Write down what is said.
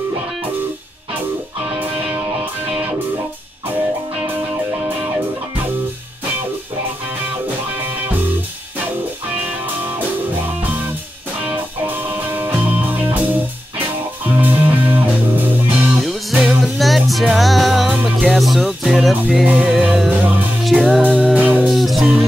It was in the nighttime, a castle did appear, just to